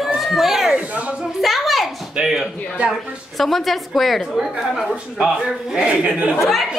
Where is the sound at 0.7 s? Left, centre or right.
Right.